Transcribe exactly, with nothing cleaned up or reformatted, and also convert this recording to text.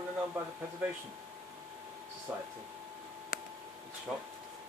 And owned by the Preservation Society. This shop.